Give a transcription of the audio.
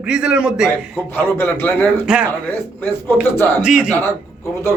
গ্রিজেলের মধ্যে। ভাই, খুব ভালো ব্লাড লাইনের। যারা রেস মেস করতে চান, যারা কবুতর।